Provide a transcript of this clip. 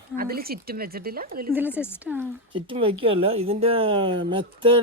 അതിൽ ചുറ്റും വെച്ചിട്ടില്ല. ഇതിൽ ജസ്റ്റ് ചുറ്റും വെക്കുകയല്ല, ഇതിന്റെ മെത്തേഡ്.